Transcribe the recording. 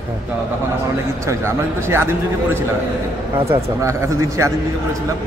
তো তখন আমার অনেক ইচ্ছা হয়েছে। আমরা কিন্তু সেই আদিম যুগে পড়েছিলাম। আচ্ছা আচ্ছা। আমরা এতদিন সেই আদিম যুগে পড়েছিলাম।